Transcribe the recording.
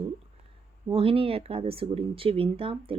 మోహిని ఏకాదశి గురించి విందాం.